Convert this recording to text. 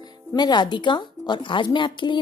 मैं राधिका और आज मैं आपके लिए।